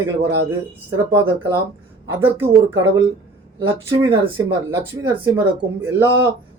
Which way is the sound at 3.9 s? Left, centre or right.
Centre.